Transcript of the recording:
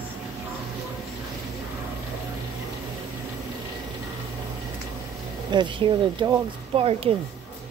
But hear the dogs barking.